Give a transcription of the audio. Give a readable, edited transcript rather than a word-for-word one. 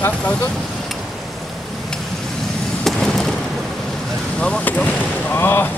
Lauter.